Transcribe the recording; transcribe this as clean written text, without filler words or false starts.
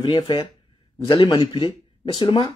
Rien faire. Vous allez manipuler. Mais seulement,